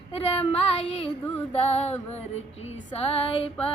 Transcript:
Ramai दुधावरची Sai.